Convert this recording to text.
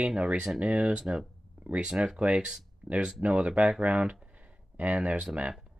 No recent news, no recent earthquakes, there's no other background, and there's the map.